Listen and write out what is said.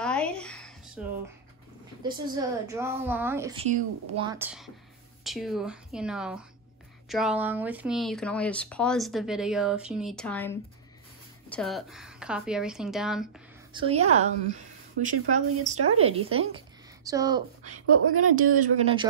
So this is a draw along if you want to, you know, draw along with me. You can always pause the video if you need time to copy everything down. So yeah, we should probably get started, you think? So what we're gonna do is we're gonna draw.